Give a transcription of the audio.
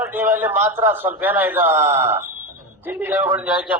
ಟಿವಿಯಲ್ಲಿ ಮಾತ್ರ ಸ್ವಲ್ಪ ಏನೋ ಇದು ತಿಂಡಿ ದೇವಗಳ.